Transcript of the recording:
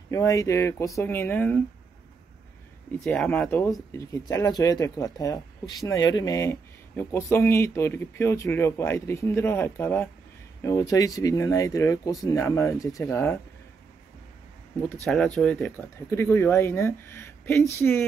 이 아이들 꽃송이는 이제 아마도 이렇게 잘라줘야 될 것 같아요. 혹시나 여름에 이 꽃송이 또 이렇게 피워주려고 아이들이 힘들어 할까봐 요 저희 집에 있는 아이들 꽃은 아마 이제 제가 모두 잘라줘야 될 것 같아요. 그리고 이 아이는 펜시.